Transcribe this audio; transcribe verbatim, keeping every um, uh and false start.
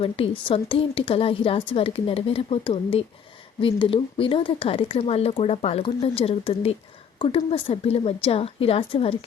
వంటి సొంత ఇంటి కల ఈ రాశి వారికి నెరవేరబోతుంది. విందులు, వినోద కార్యక్రమాల్లో కూడా పాల్గొనడం జరుగుతుంది. కుటుంబ సభ్యుల మధ్య ఈ రాశి వారికి.